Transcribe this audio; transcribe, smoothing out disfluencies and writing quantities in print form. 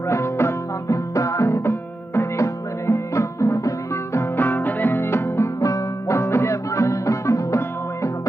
Fresh but pumpkin size. Cities living, cities living. What's the difference? Running away from